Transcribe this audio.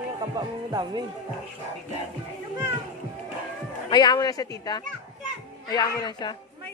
Kaba mo madami. Hayaan mo na siya, tita. Hayaan mo na siya.